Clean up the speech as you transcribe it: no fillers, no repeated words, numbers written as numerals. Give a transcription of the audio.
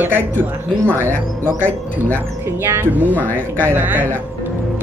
ใกล้จุดมุ่งหมายแล้ว เราใกล้ถึงแล้ว ถึงยัง จุดมุ่งหมายอะใกล้ละใกล้ละ